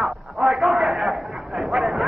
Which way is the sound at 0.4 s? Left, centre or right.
Centre.